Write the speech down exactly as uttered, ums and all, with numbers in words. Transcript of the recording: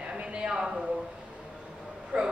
I mean, they are more pro.